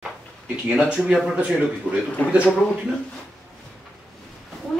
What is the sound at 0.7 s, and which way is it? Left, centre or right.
Speech, centre.